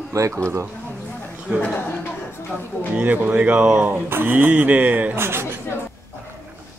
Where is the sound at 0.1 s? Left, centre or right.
Right.